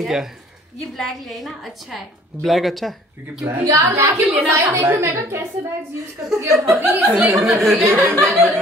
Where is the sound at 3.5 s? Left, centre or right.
Right.